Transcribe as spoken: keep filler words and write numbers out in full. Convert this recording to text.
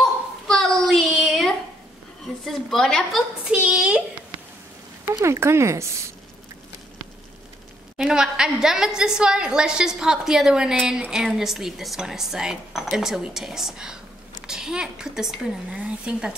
Hopefully, this is Bon Appetit. Oh my goodness. You know what? I'm done with this one. Let's just pop the other one in and just leave this one aside until we taste. Can't put the spoon in there. I think that's